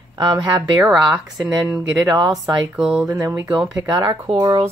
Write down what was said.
Have bare rocks and then get it all cycled, and then we go and pick out our corals.